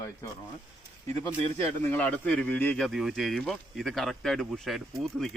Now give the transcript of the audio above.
കായ്ച്ച ഒരെണ്ണമാണ്. ഇതിപ്പം തീർച്ചയായിട്ടും നിങ്ങൾ അടുത്തൊരു വീഡിയോയ്ക്കകത്ത് ചോദിച്ചു കഴിയുമ്പോൾ ഇത് കറക്റ്റായിട്ട് ബുഷായിട്ട് പൂത്ത് നിൽക്കുന്ന.